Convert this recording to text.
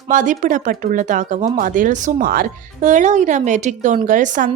மதிப்பிடப்பட்டுள்ளதாகவும் அதில் சுமார் 7000 மெட்ரிக் டன்கள்.